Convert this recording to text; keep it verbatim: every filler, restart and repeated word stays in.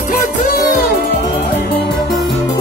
Two.